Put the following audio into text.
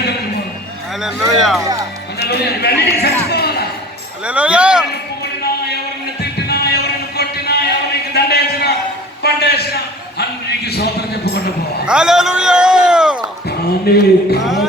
హల్లెలూయా. హల్లెలూయా. ఇవన్నీ చచ్చిపోవాలా? హల్లెలూయా. ఎవరిని పొగిడినా, ఎవరిని తిట్టినా, ఎవరిని కొట్టినా, ఎవరికి దండ వేసినా, పంట వేసినా అన్నిటికీ స్తోత్రం చెప్పుకుంటూ పోవాలి. హల్లెలూయా. కానీ.